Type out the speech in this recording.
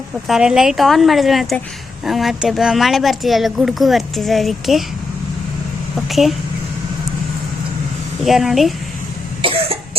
ಬೇಕಾದ್ರೆ light on ಮಾಡಿದ್ರೆ ಮತ್ತೆ ಮತ್ತೆ ಮಳೆ ಬರ್ತಿದೆಯಲ್ಲ, ಗುಡುಗು ಬರ್ತಿದೆ ಅದಕ್ಕೆ. ಓಕೆ, ಈಗ ನೋಡಿ.